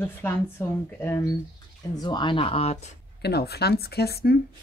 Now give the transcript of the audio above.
Bepflanzung in so einer Art, genau, Pflanzkästen.